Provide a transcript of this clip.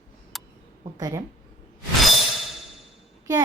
ഉത്തരം.